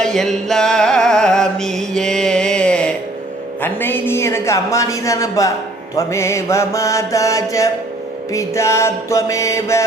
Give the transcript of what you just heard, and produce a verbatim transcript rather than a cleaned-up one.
எல்லாம் நீயே. அன்னை நீ எனக்கு அம்மா நீ தானப்பா. துவமேவ மாதாச்ச பிதா துவமேவ.